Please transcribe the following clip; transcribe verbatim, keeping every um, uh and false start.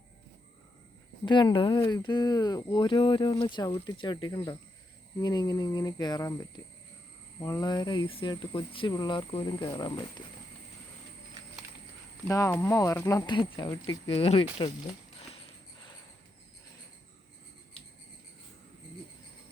ഇത് കണ്ടോ, ഇത് ഓരോരോന്ന് ചവിട്ടി ചവിട്ടി കണ്ടോ, ഇങ്ങനെ ഇങ്ങനെ ഇങ്ങനെ കയറാൻ പറ്റും. വളരെ ഈസിയായിട്ട് കൊച്ചു പിള്ളേർക്ക് പോലും കയറാൻ പറ്റും. ഇതാ അമ്മ ഒരെണ്ണത്തെ ചവിട്ടി കയറിയിട്ടുണ്ട്.